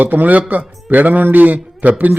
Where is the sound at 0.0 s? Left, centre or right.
Right.